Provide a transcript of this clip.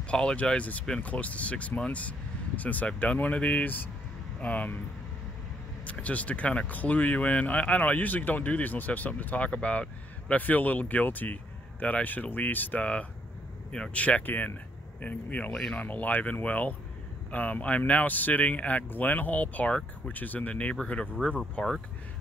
Apologize, it's been close to 6 months since I've done one of these. Just to kind of clue you in, I don't know, I usually don't do these unless I have something to talk about, but I feel a little guilty that I should at least, check in and, let you know I'm alive and well. I'm now sitting at Glenn Hall Park, which is in the neighborhood of River Park.